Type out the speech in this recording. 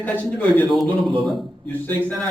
Kaçıncı bölgede olduğunu bulalım. 180